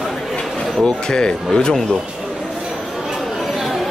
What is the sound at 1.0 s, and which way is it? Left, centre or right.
Speech, left.